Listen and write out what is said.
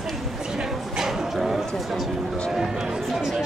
Drive to.